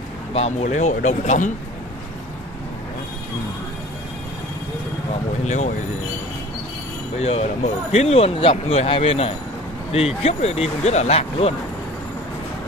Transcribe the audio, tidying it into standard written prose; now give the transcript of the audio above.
Vào mùa lễ hội đông lắm. Vào mùa lễ hội thì bây giờ là mở kín luôn dọc người hai bên này, đi khiếp rồi đi không biết là lạc luôn.